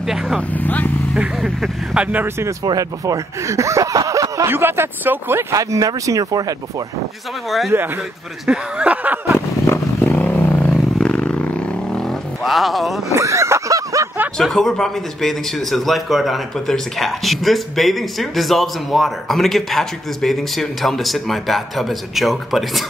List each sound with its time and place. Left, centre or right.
0.0 s speech: centre
0.5 s speech: left
1.1 s speech: centre
2.7 s speech: right
4.5 s speech: right
5.5 s speech: right
7.7 s speech: right
8.5 s speech: centre
8.9 s a sound: right
10.0 s a sound: left
11.0 s a sound: centre
12.4 s speech: centre
13.1 s a sound: right
14.4 s speech: centre